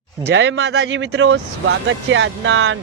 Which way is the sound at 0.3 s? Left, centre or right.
Right.